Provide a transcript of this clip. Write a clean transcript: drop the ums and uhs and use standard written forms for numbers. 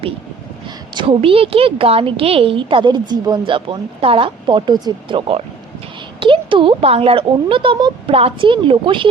ছবি এঁকে গান গেয়েই তাদের জীবনযাপন, তারা পটচিত্রকর। কিন্তু বাংলার অন্যতম প্রাচীন লোকশিল্প।